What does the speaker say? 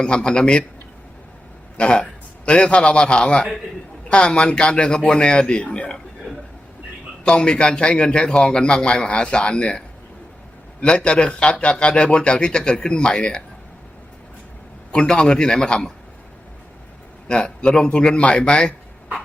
ทำพันธมิตร นะฮะแต่นี้ถ้าเรามาถามว่า ถ้ามันการเดินขบวนในอดีตเนี่ย ต้องมีการใช้เงินใช้ทองกันมากมายมหาศาลเนี่ย และจะเดินจากการเดินขบวนจากที่จะเกิดขึ้นใหม่เนี่ย คุณต้องเอาเงินที่ไหนมาทำ นะระดมทุนกันใหม่ไหม